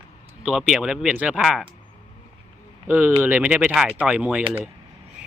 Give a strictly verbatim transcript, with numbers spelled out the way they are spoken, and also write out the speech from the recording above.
ตัวเปียกหมดแล้วไปเปลี่ยนเสื้อผ้า เออ เลยไม่ได้ไปถ่ายต่อยมวยกันเลย